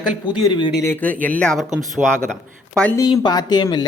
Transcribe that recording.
പുതിയൊരു വീഡിയോയിലേക്ക് എല്ലാവർക്കും സ്വാഗതം. പല്ലിയും പാറ്റയുമെല്ലാം.